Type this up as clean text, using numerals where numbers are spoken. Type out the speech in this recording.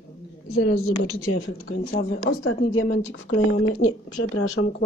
Zaraz zobaczycie efekt końcowy. Ostatni diamencik wklejony. Nie, przepraszam,